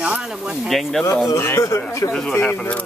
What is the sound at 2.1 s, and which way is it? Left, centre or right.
Speech, centre.